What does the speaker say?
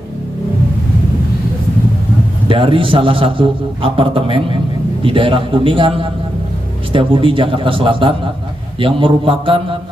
Dari salah satu apartemen di daerah Kuningan, Setiabudi, Jakarta Selatan, yang merupakan